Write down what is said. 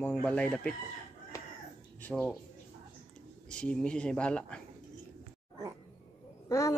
Among balay dapit. So si Mrs. ay bahala.